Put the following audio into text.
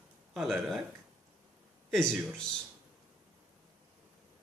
Alarak eziyoruz.